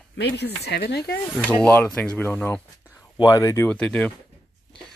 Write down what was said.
Maybe because it's heaven, I guess. There's a lot of things we don't know. Why they do what they do.